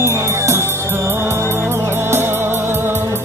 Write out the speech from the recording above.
Sussa.